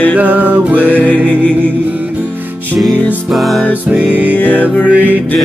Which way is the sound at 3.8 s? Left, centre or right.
Right.